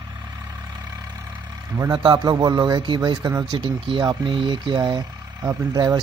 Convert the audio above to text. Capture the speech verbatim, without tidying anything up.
वरना तो आप लोग बोलोगे कि भाई इसके अंदर चीटिंग की है आपने, ये किया है आपने ड्राइवर।